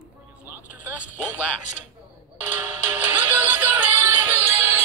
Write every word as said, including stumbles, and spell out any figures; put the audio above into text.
Lobster Fest won't last. Look, look around.